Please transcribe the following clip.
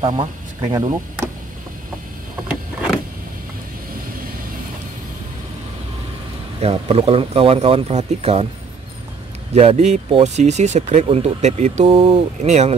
Pertama, sekringnya dulu. Ya, perlu kawan-kawan perhatikan. Jadi posisi sekring untuk tape itu ini yang